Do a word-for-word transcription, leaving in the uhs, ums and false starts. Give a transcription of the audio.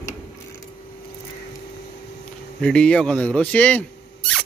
ரெடியாக உட்காந்து ரோசி.